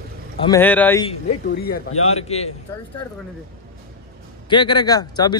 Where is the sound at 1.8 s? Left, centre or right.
Left.